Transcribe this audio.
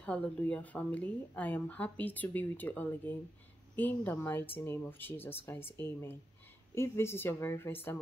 Hallelujah, family. I am happy to be with you all again in the mighty name of Jesus Christ. Amen. If this is your very first time